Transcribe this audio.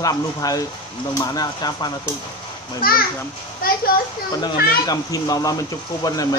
ស្លាប់មនុស្សប្រហែលនឹងម៉ាណាចាំប៉ាណាទូ10000ឆ្នាំ ពេលចូល ប៉ុណ្ណឹងមានកម្មវិធីម្ដងម្ដងមានជប់គូវិញ។